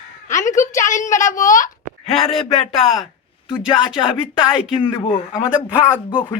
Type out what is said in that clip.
আমি খুব চালিন বেড়াবো। হ্যাঁ রে বেটা, তুই যা চাহবি তাই কিন দিব, আমাদের ভাগ্য খুলে।